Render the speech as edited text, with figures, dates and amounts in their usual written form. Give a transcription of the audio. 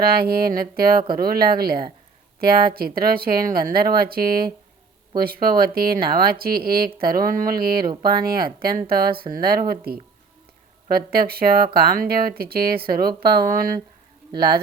ही नृत्य करू लागल्या. त्या चित्रसेन गंधर्वाची पुष्पवती नावाची एक तरुण मुलगी रूपाने अत्यंत सुंदर होती. प्रत्यक्ष कामदेव तिचे स्वरूप पाहून.